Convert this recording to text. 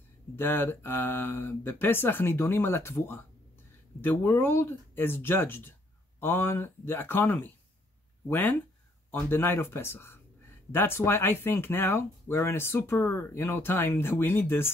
That בפסח נידונים על התבואה. The world is judged on the economy. When? On the night of Pesach. That's why I think now we're in a super time that we need this.